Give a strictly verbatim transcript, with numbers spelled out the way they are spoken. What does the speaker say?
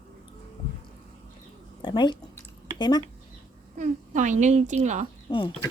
ใส่ไหมเทมา อืมหน่อยนึงจริงเหรอ อืม